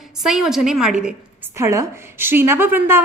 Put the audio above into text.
ಸಂಯೋಜನೆ ಮಾಡಿದೆ. ಸ್ಥಳ: ಶ್ರೀ ನವವೃಂದಾವನ.